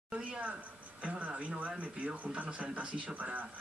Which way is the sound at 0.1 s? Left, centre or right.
Right.